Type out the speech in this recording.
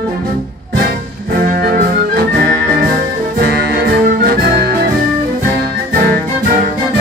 (no speech)